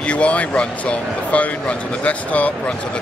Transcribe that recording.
UI runs on the phone, runs on the desktop, runs on the